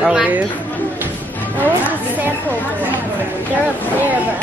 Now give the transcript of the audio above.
Oh, it is? Oh, it's a sample. They're up there, but.